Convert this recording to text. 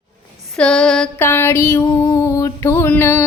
सकाळी उठून.